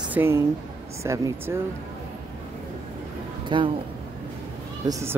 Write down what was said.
1672 count. This is